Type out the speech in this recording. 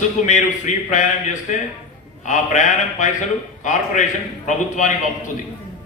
మీరు ఫ్రీ ప్రయాణం చేస్తే ఆ ప్రయాణం పైసలు కార్పొరేషన్ ప్రభుత్వానికి పంపుతుంది.